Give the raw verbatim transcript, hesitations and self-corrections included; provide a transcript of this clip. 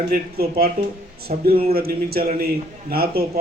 క్యాండిడేట్తో పాటు సభ్యులను కూడా నియమించాలని నాతో.